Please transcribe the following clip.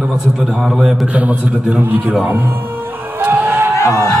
25 let Harley a 25 let jenom díky vám. A